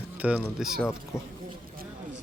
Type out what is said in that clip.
Те на десятку.